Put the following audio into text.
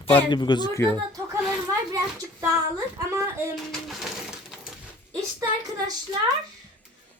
Var gibi gözüküyor. Burada da tokalarım var. Birazcık dağılık ama işte arkadaşlar.